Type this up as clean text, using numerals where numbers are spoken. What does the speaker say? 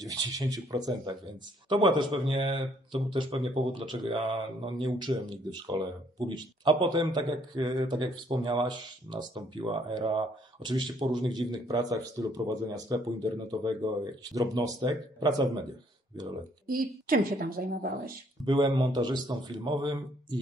90%, więc to był też pewnie powód, dlaczego ja nie uczyłem nigdy w szkole publicznej. A potem, tak jak wspomniałaś, nastąpiła era, oczywiście po różnych dziwnych pracach w stylu prowadzenia sklepu internetowego, jakichś drobnostek, praca w mediach wieloletnia. I czym się tam zajmowałeś? Byłem montażystą filmowym i